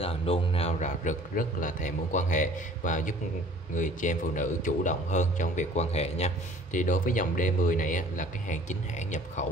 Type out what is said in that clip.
Là nôn nao rạo rực, rất là thèm muốn quan hệ và giúp người chị em phụ nữ chủ động hơn trong việc quan hệ nha. Thì đối với dòng D10 này á, là cái hàng chính hãng nhập khẩu.